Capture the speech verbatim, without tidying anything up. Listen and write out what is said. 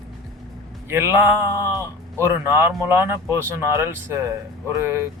எல்லா ஒரு நார்மலான person or else ஒரு.